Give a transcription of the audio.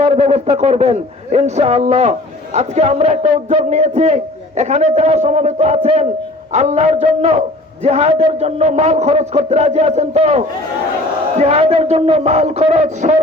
ব্যবস্থা করবেন ইনশাআল্লাহ। আজকে আমরা একটা উদ্যোগ নিয়েছি, এখানে যারা সমবেত আছেন আল্লাহর জন্য জিহাদের জন্য মাল খরচ করতে রাজি আছেন তো? জিহাদের জন্য মাল খরচ।